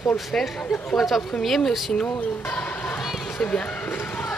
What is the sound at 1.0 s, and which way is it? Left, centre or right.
Speech, centre.